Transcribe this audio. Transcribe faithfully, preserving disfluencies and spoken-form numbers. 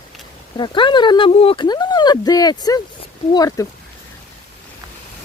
Камера намокне, ну молодець, все спортив.